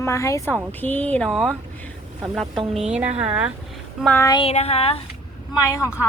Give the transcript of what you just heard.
มาให้2ที่เนาะ สำหรับตรงนี้นะคะ ไมค์นะคะ ไมค์ของเขา